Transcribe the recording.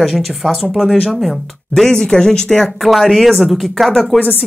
A gente faça um planejamento, desde que a gente tenha clareza do que cada coisa